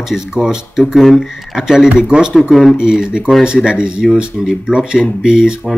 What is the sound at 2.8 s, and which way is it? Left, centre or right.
Speech, centre.